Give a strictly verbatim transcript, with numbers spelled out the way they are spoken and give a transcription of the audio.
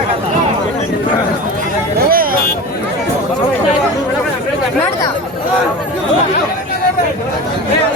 ನೋಡ್ದ.